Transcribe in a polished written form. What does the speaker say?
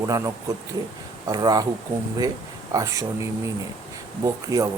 নক্ষত্রে, রাহু কুম্ভে আর শনি মিনে বক্রি।